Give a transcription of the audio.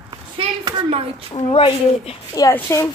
Same for my channel too. Write it. Yeah, same.